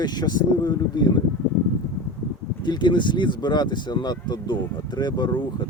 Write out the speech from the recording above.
Щасливою людиною. Тільки не слід збиратися надто довго, треба рухатися.